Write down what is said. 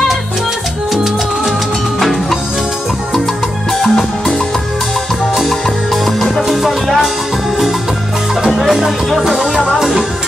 Mucha sensualidad. La mujer es cariñosa, muy amable.